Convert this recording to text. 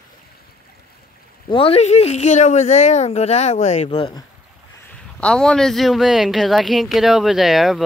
Wonder if you could get over there and go that way, but I want to zoom in because I can't get over there.